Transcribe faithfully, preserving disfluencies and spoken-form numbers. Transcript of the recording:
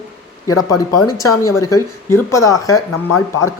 எடப்பாடி பழனிசாமி அவர்கள் இருப்பதாக நம்மால் பார்க்க.